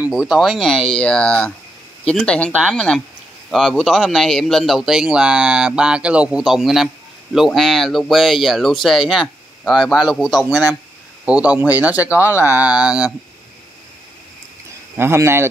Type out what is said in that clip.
Buổi tối ngày 9 tây tháng 8 anh em. Rồi buổi tối hôm nay thì em lên đầu tiên là ba cái lô phụ tùng anh em, lô A, lô B và lô C ha. Rồi ba lô phụ tùng anh em. Phụ tùng thì nó sẽ có là hôm nay là.